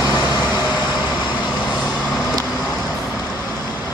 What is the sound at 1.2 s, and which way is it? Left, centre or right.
Vehicle, left.